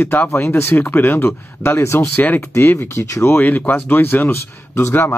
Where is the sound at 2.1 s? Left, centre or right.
Left.